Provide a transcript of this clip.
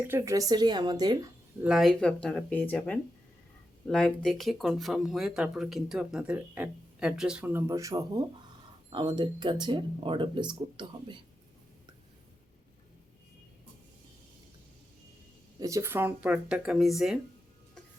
একটা ড্রেসেরই আমাদের লাইভ আপনারা পেয়ে যাবেন। লাইভ দেখে কনফার্ম হয়ে তারপরে কিন্তু আপনাদের address, phone number সহ আমাদের কাছে অর্ডার প্লেস করতে হবে। এই যে ফ্রন্ট পার্টটা কামিজের।